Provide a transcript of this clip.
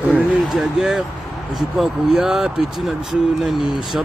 Colonel Jagger, je crois koya petit na biso nani.